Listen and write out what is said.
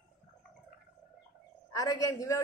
ఆరోగ్యానికి దివ్య.